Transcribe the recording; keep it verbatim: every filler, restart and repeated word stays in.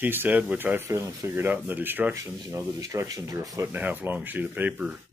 He said, which I finally figured out in the destructions, you know, the destructions are a foot and a half long sheet of paper.